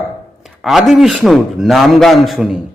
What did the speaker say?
আদি বিষ্ণুর নাম গান শুনি।